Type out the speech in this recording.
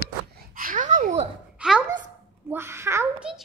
How? How did